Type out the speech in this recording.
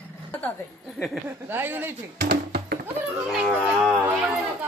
ગાયું નથી.